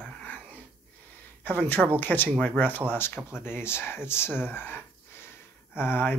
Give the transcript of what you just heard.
Having trouble catching my breath the last couple of days. It's I